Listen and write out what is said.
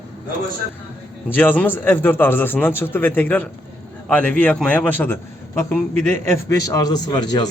Cihazımız F4 arızasından çıktı ve tekrar alevi yakmaya başladı. Bakın, bir de F5 arızası var cihazın.